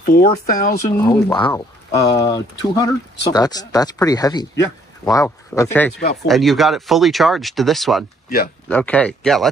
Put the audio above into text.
4,000. Oh, wow. 200, something like that. That's pretty heavy. Yeah. Wow. Okay. And you've got it fully charged to this one. Yeah. Okay. Yeah.